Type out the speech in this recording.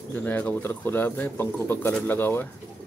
जो नया कबूतर खोला है आपने, पंखों पर कलर लगा हुआ है।